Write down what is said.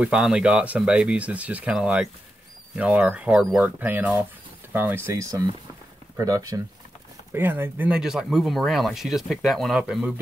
We finally got some babies. It's just kind of like, you know, all our hard work paying off to finally see some production. But yeah, then they just like move them around. Like she just picked that one up and moved